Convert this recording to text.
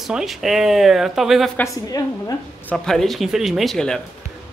Talvez vai ficar assim mesmo, né? Essa parede que infelizmente, galera,